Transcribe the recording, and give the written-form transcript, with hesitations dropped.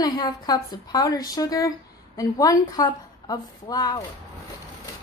1.5 cups of powdered sugar, and 1 cup of flour.